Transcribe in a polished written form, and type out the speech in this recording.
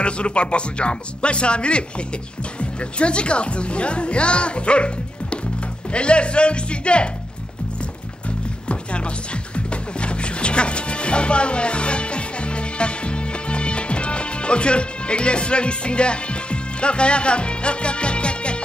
Sınıf var basacağımız. Baş amirim. Çocuk altın ya. Ya. Otur. Eller sıranın üstünde. Biter bastı. Şunu çıkart. Kalk bağırma ya. Otur. Eller sıranın üstünde. Kalk ayağa kalk. Kalk kalk kalk kalk.